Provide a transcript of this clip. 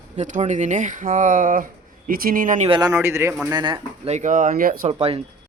ಎತ್ಕೊಂಡಿದ್ದೀನಿ. ಈ ಚಿನ್ನಿನ ನೀವೆಲ್ಲ ನೋಡಿದ್ರಿ ಮೊನ್ನೆನೇ. ಲೈಕ್ ಹಂಗೆ ಸ್ವಲ್ಪ.